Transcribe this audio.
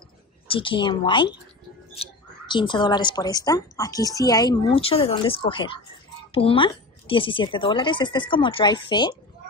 DKNY, $15 por esta. Aquí sí hay mucho de dónde escoger. Puma, $17. Esta es como dry fit.